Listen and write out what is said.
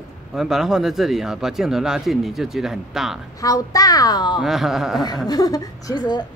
我们把它放在这里啊，把镜头拉近，你就觉得很大。好大哦！其实。